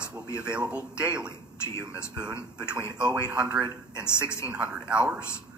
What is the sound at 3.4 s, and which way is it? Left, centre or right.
Speech, centre.